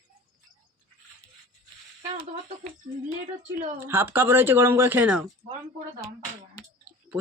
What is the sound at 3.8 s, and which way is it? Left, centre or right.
Speech, centre.